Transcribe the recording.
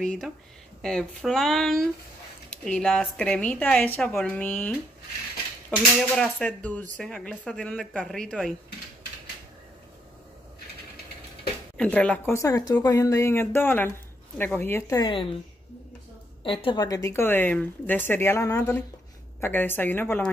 El flan y las cremitas hechas por mí. Pues me dio para hacer dulce. Aquí le está tirando el carrito ahí. Entre las cosas que estuve cogiendo ahí en el dólar, le cogí este paquetico de cereal a Natalie para que desayune por la mañana.